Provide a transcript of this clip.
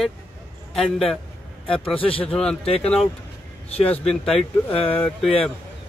And a procession was taken out. She has been tied to a